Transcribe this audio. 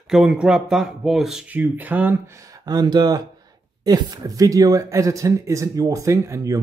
Go and grab that whilst you can. And if video editing isn't your thing and you